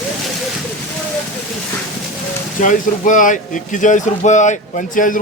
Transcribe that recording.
40 रुपये, 41 रुपये, 45.